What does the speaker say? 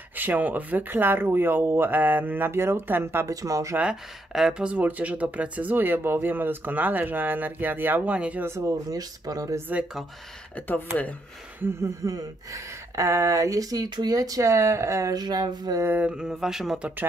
Się wyklarują, nabiorą tempa być może. Pozwólcie, że doprecyzuję, bo wiemy doskonale, że energia diabła niesie za sobą również sporo ryzyko. To wy. Jeśli czujecie, że w waszym otoczeniu